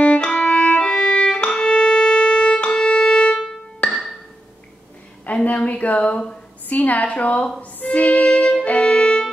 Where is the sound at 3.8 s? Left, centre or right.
Left.